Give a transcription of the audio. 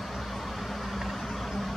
(no speech)